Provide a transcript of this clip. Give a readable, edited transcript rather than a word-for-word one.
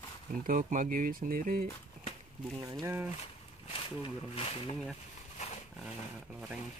Untuk Magiwi sendiri bunganya itu berwarna kuning ya, loreng.